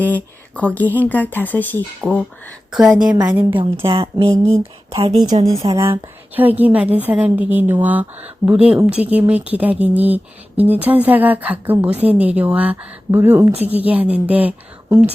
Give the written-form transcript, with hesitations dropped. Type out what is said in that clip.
거기 행각 다섯이 있고 그 안에 많은 병자, 맹인, 다리 저는 사람, 혈기 마른 사람들이 누워 물의 움직임을 기다리니 이는 천사가 가끔 못에 내려와 물을 움직이게 하는데.